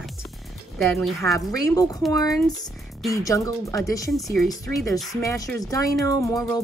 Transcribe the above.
Then we have Rainbocorns, the Jungle Edition Series 3. There's Smashers, Dino, more